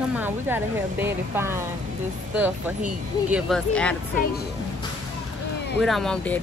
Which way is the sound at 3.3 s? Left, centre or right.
Centre.